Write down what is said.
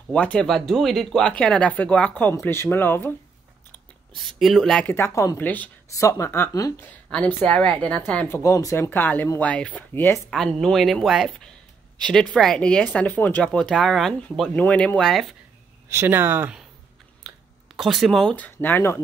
Whatever Dewey did go to Canada fi go accomplish, mi love, it look like it accomplish. Something happen. And him seh, "Alright, then a time fi go home." So him call him wife. Yes, and knowing him wife, she did frighten, yes, and di phone drop out her hand. But knowing him wife, she nah cuss him out, nor nothing.